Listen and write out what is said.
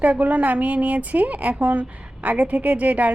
ফুচকাগুলো নামিয়ে নিয়েছি। এখন আগে থেকে যে ডাল।